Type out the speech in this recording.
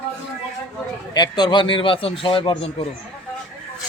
একতরফা নির্বাচন সবাই বর্জন করুন।